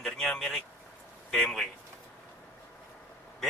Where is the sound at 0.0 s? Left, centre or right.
Centre.